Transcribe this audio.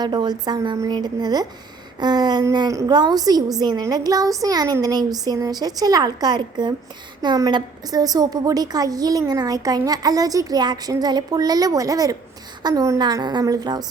ഡോൾസാണ് നമ്മളിടുന്നത്. ഞാൻ gloves use ചെയ്യുന്നുണ്ട്. Gloves ഞാൻ എന്തിനാണ് യൂസ് ചെയ്യുന്നത് വെച്ചാൽ ചില ആൾക്കാർക്ക് നമ്മുടെ സോപ്പ് പൊടി കയ്യിലിങ്ങനെ ആയിക്കഴിഞ്ഞാൽ അലർജിക് റിയാക്ഷൻസ് അല്ലെങ്കിൽ പൊള്ളൽ പോലെ വരും. അതുകൊണ്ടാണ് നമ്മൾ ഗ്ലൗസ്.